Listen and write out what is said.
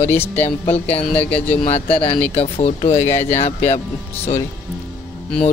और इस टेम्पल के अंदर का जो माता रानी का फोटो है गाइस, यहाँ पे आप सॉरी।